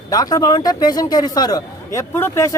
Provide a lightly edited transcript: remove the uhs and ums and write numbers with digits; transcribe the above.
Doctor బాగుంటే patient care ఇస్తారు. ఎప్పుడు పేషెంట్.